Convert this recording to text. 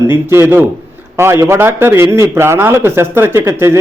అందించేదో, ఆ యువ డాక్టర్ ఎన్ని ప్రాణాలకు శస్త్రచికిత్స.